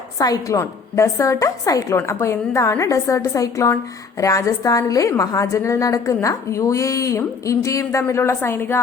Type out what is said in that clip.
Cyclone. Desert cyclone. അപ്പോൾ എന്താണ് desert cyclone? രാജസ്ഥാനിലെ മഹാജനിൽ നടക്കുന്ന UAEയും ഇന്ത്യയും തമ്മിലുള്ള സൈനിക